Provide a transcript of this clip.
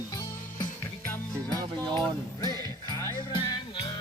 ฉีกแล้วก็ไปโยน